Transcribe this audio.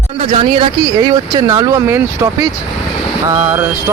জানিয়ে রাখি, এই হচ্ছে নালুয়া মেন স্টপেজ। আর।